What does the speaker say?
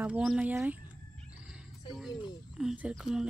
Abono, ya ven. Vamos a ver cómo.